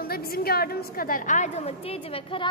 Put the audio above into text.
Bizim gördüğümüz kadar aydınlık değildi ve karanlık.